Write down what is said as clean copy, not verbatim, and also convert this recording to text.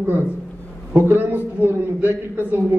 Окремо створено декілька загонів.